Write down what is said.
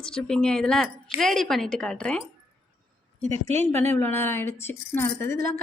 இருப்பீங்க. இதெல்லாம் ரெடி பண்ணிவிட்டு காட்டுறேன். இதை க்ளீன் பண்ண இவ்வளோ நேரம் ஆயிடுச்சு. நான் அடுத்தது இதெல்லாம்.